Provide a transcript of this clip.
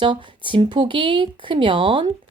진폭이 크면